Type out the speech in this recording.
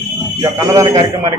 ఈ యొక్క అన్నదాన కార్యక్రమానికి.